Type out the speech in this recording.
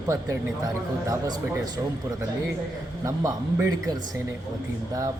22ನೇ ತಾರೀಕು ದಾಬಸ್ಪೇಟೆ ಸೋಂಪುರದಲ್ಲಿ ನಮ್ಮ ಅಂಬೇಡ್ಕರ್ ಸೇನೆ ವತಿಯಿಂದ.